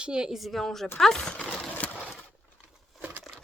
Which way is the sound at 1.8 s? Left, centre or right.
Left.